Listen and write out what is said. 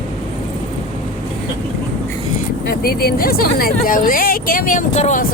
આ દીદીને જો સોમનાથ જાવું. એ કેમ એમ કરો છો?